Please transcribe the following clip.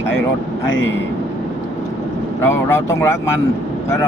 ใช้รถให้ เราต้องรักมันถ้าเรา